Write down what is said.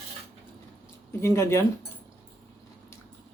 ไปกินกันเดียน